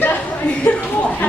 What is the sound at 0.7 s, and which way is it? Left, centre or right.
Music, left.